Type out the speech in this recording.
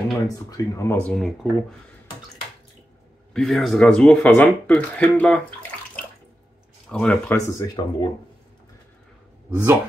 Online zu kriegen, Amazon und Co. Diverse Rasurversandhändler. Aber der Preis ist echt am Boden. So.